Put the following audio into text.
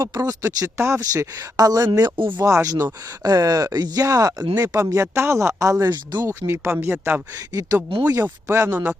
Просто читавши, але неуважно. Я не пам'ятала, але ж дух мій пам'ятав. І тому я впевнено.